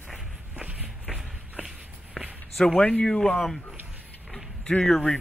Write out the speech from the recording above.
So when you do your